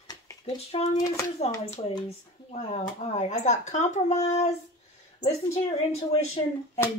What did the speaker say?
Good, strong answers only, please. Wow. All right. I got compromise, listen to your intuition, and